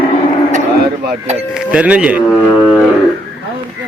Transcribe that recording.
തരുന്നില്ലേ?